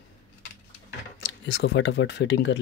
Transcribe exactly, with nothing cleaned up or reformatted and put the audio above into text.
इसको फटाफट फिटिंग कर।